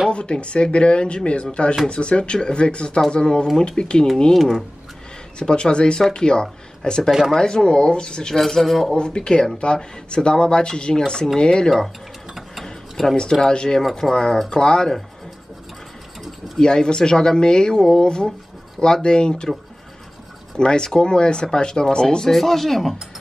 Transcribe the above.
O ovo tem que ser grande mesmo, tá, gente? Se você vê que você tá usando um ovo muito pequenininho, você pode fazer isso aqui, ó. Aí você pega mais um ovo, se você estiver usando um ovo pequeno, tá? Você dá uma batidinha assim nele, ó, pra misturar a gema com a clara. E aí você joga meio ovo lá dentro. Mas como essa é parte da nossa receita... Ou usa só a gema.